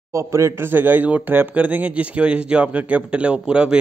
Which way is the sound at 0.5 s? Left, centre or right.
Right.